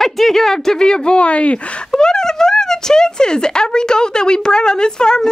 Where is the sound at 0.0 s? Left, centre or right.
Centre; by 1.9 s left.